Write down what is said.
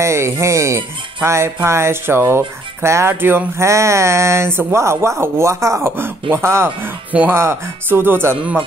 嘿嘿，拍拍手，Clap your hands！哇哇哇哇哇，速度怎么那么？